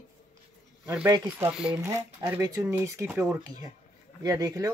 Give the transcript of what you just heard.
और बैक इसका प्लेन है, और वे चुन्नी इसकी प्योर की है, या देख लो।